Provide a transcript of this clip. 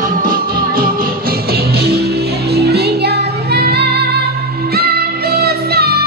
Tinggallah aku.